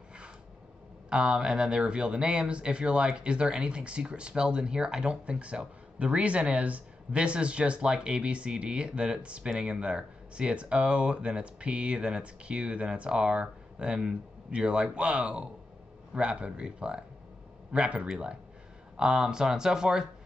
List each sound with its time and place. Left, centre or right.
1.1 s speech: centre